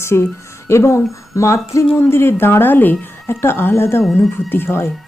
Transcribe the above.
এবং মাতৃমন্দিরে দাঁড়ালে একটা আলাদা অনুভূতি হয়।